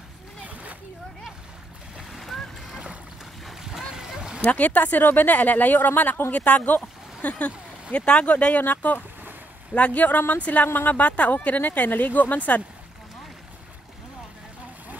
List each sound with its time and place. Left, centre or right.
0.4 s splash: right
2.1 s splash: centre
3.4 s splash: centre
4.4 s speech: left
6.3 s speech: left
8.5 s speech: left